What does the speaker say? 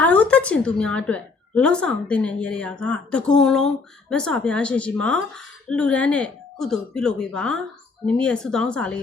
ရာထူးတက်ချင်သူများအတွက်လုပ်ဆောင်တဲ့ယတြာကတကွန်လုံးမြတ်စွာဘုရားရှင်ဆီမှာလှူဒါန်းတဲ့ကုသိုလ်ပြုလုပ်ပေးပါ။မိမိရဲ့ဆုတောင်းစာလေး။